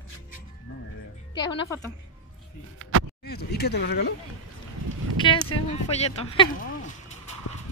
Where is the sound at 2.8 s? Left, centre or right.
Right.